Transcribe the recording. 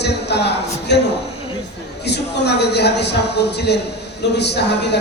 তারা কেন? কিছুক্ষণ আগে জেহাদি সাহেব বলছিলেন নবী সাহাবীরা।